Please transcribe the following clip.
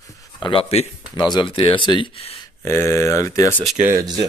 HP nas LTS aí. A LTS acho que é 19.